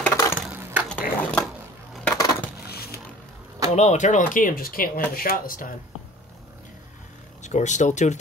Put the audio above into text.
Oh no, Eternal Hakeem just can't land a shot this time. Score's still 2-3.